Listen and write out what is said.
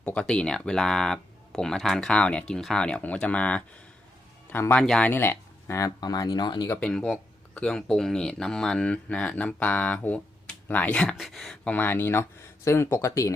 ปกติเนี่ยเวลาผมมาทานข้าวเนี่ยกินข้าวเนี่ยผมก็จะมา ทำบ้านยายนี่แหละนะครับประมาณนี้เนาะอันนี้ก็เป็นพวกเครื่องปรุงนี่น้ำมันนะน้ำปลาโหหลายอย่าง ประมาณนี้เนาะซึ่งปกติ